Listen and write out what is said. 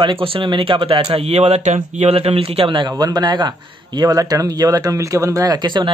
वाले क्वेश्चन में मैंने क्या बताया था, ये वाला टर्म ये वाला टर्म मिलके क्या बनाएगा, 1 बनाएगा। ये वाला टर्म ये वाला टर्म मिलके 1 बनाएगा। कैसे बनाएगा?